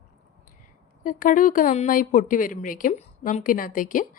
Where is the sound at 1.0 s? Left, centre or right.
Left.